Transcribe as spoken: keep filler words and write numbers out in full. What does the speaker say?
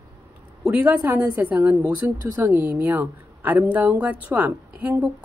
우리가 사는 세상은 모순투성이이며 아름다움과 추함, 행복과